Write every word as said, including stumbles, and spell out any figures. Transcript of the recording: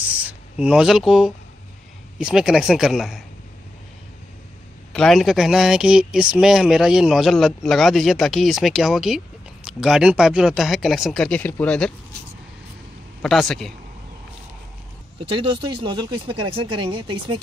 Nozzle को इसमें connection करना है। क्लाइंट का कहना है कि इसमें मेरा ये नोज़ल लगा दीजिए ताकि इसमें क्या हुआ कि गार्डन पाइप जो रहता है कनेक्शन करके फिर पूरा इधर पटा सके। तो चलिए दोस्तों, इस नोज़ल को इसमें कनेक्शन करेंगे। तो इसमें।